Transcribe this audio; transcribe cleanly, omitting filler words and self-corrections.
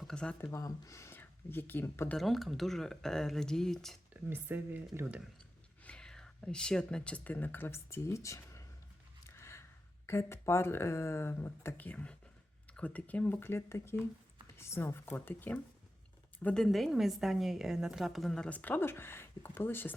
Показати вам, яким подарункам дуже радіють місцеві люди. Ще одна частина Cross Stitch. Cat Par, от такі котики, буклет такий. Знов котики. В один день ми з Дані натрапили на розпродаж і купили 16.